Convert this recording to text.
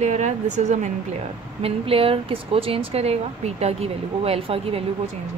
Player है, this is a min player. Min player किसको change करेगा? बीटा की वैल्यू को, वो अल्फा की वैल्यू को चेंज।